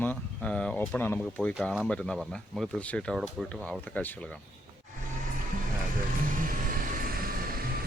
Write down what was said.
ഓപ്പണാണ്, നമുക്ക് പോയി കാണാൻ പറ്റുന്ന പറഞ്ഞാൽ നമുക്ക് തീർച്ചയായിട്ടും അവിടെ പോയിട്ട് അവിടുത്തെ കാഴ്ചകൾ കാണാം. അതെ.